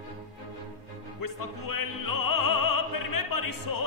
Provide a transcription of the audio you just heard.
Questa quella per me pari.